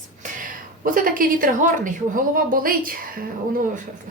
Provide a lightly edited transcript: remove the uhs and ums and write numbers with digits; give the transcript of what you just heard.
Оце такий вітер гарний, голова болить, воно.